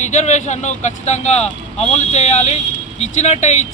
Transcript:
రిజర్వేషన్ను ఖచ్చితంగా అమలు చేయాలి. ఇచ్చినట్టే.